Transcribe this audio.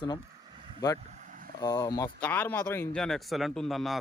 But మా car మాత్రం engine excellent ఉందన్న.